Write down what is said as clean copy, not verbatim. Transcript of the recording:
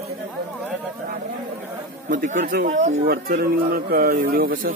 मग तिकडचं वरचं रनिंग मग व्हिडिओ कसं?